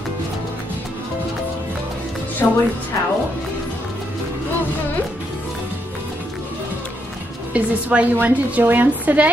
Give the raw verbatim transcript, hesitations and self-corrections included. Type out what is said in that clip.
Shower towel? Mm-hmm. Is this why you went to Joann's today?